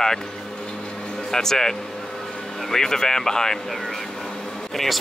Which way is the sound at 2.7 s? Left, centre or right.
Centre.